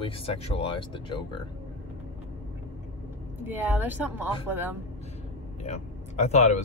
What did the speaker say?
Sexualized the Joker. Yeah, there's something off with him. Yeah, I thought it was.